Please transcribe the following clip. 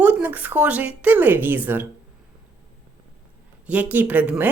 Схожий телевізор. Який предмет?